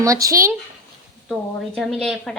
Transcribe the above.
Machine. તો હવે જમી લઈએ. ફટા.